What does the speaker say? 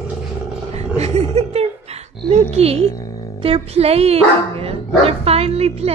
Lukey, they're playing. They're finally playing.